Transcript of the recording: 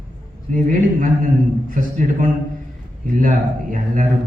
ನೀವು ಹೇಳಿದ ಮಾತು ನಾನು ಫಸ್ಟ್ ಹಿಡ್ಕೊಂಡು ಇಲ್ಲ ಎಲ್ಲರೂ.